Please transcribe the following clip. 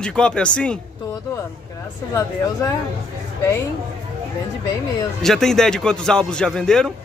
De Copa é assim? Todo ano, graças a Deus é bem, vende bem mesmo. Já tem ideia de quantos álbuns já venderam?